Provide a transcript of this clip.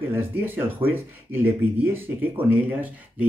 Que las diese al juez y le pidiese que con ellas le